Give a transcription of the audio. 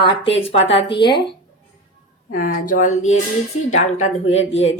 আর তেজপাতা দিয়ে জল দিয়ে দিয়েছি, ডালটা ধুয়ে দিয়ে।